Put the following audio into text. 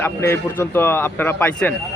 আপনি এই পর্যন্ত আপনারা পাইছেন?